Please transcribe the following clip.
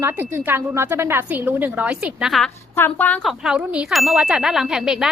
น็อตถึงกึ่งกลางรูน็อตจะเป็นแบบ4รู110นะคะ ความกว้างของเพลารุ่นนี้ค่ะเมื่อวัดจากด้านหลังแผงเบรกด้าน